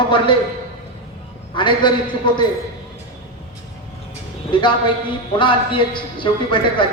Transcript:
भरले, अनेक जण इच्छुक होते. तिघापैकी पुन्हा आणखी एक शेवटी बैठक झाली.